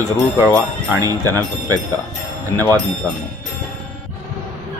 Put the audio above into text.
जरूर कळवा आणि चॅनल सबस्क्राईब करा. धन्यवाद मित्रांनो.